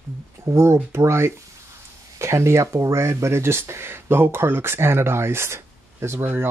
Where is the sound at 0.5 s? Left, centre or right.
Right.